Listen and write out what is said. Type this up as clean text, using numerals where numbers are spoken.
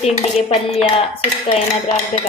ತಿಂಡಿಗೆ ಪಲ್ಯ, ಸುಕ್ಕ ಏನಾದರೂ ಆಗಬೇಕು.